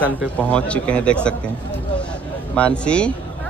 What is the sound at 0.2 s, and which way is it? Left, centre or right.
Speech, centre.